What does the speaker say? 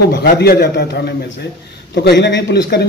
भगा दिया जाता है थाने में से, तो कहीं ना कहीं पुलिसकर्मी।